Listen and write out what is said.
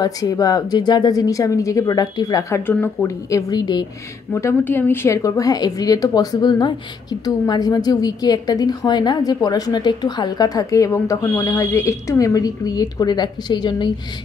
আছে বা যে যা যা জিনিস আমি নিজেকে প্রোডাক্টিভ রাখার জন্য করি এভরিডে, মোটামুটি আমি শেয়ার করবো। হ্যাঁ, এভরিডে তো পসিবল নয়, কিন্তু মাঝে মাঝে উইকে একটা দিন হয় না যে পড়াশোনাটা একটু হালকা থাকে এবং তখন মনে হয় যে একটু মেমোরি ক্রিয়েট করে রাখি, সেই জন্যই।